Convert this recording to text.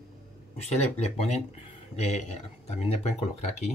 Ustedes le ponen, también le pueden colocar aquí.